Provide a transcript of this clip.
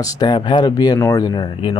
Stab had to be a northerner, you know.